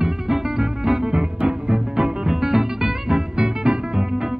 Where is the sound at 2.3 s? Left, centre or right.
Centre.